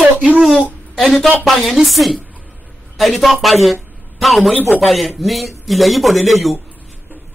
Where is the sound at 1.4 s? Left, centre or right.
Centre.